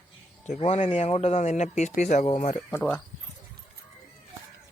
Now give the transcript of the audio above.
ചിക്കുമോനെ, നീ അങ്ങോട്ട് വന്നാ നിന്നെ പീസ് പീസ് ആകും അവന്മാർ. അങ്ങോട്ട് വാ.